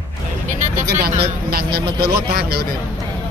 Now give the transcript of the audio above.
มันก็นั่งกันมาตลอดทางเลยเนี่ย